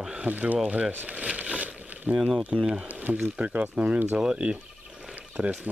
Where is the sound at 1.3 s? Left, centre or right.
Right.